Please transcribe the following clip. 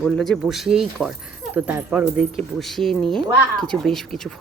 বললো যে বসিয়েই কর। তো তারপর ওদেরকে বসিয়ে নিয়ে বেশ কিছু।